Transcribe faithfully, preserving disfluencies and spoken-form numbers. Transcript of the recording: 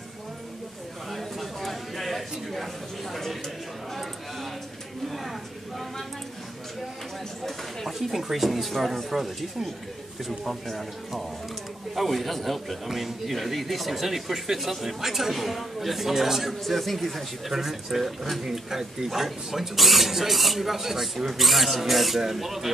I keep increasing these further and further. Do you think because we're bumping around in the car? Oh, well, it hasn't helped it. I mean, you know, these, these things only push fits, aren't they? My table. Yeah. See, I think it's actually pronounced. I don't think it quite de-grips. Point of say something about this. Like, it would be nice if you had um, the